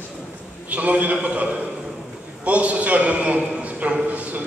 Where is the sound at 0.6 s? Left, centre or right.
Right.